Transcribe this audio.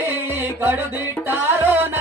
ಕಡುದಿಟ್ಟಾರೋ.